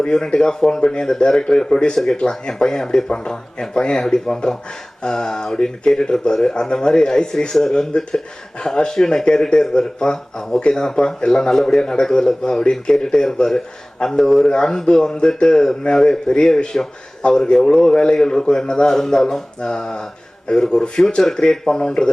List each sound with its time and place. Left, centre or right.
0.0 s speech: left
17.2 s speech: left
17.6 s speech: centre